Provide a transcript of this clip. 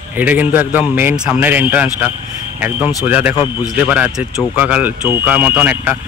এটা কিন্তু একদম মেন সামনের এন্ট্রান্সটা, একদম সোজা দেখো বুঝতে পারা যাচ্ছে চৌকা মতন একটা।